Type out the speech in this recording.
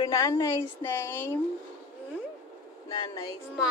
Your nanay's name? Hmm? Nanay's name.